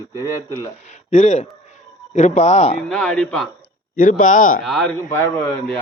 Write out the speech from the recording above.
தெரியாது. இருப்பா. அடிப்பான். இருப்பா. யாருக்கும் பயப்பட வேண்டிய.